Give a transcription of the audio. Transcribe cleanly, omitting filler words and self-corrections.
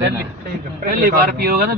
ठीक है। पहली बार पियोगे ना।